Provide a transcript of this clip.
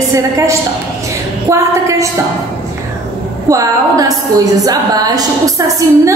Terceira questão. Quarta questão. Qual das coisas abaixo o Saci não